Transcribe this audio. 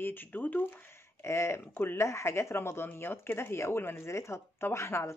page دودو. كلها حاجات رمضانيات كده. هي أول ما نزلتها طبعا على.